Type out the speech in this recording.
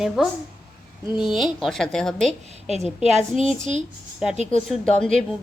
নেব, নিয়ে কষাতে হবে। এই যে পেঁয়াজ নিয়েছি, গাটি কচুর দম যে।